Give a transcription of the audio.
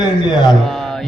ఏం చేయాలి?